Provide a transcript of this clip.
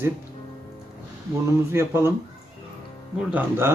Burnumuzu yapalım. Buradan da.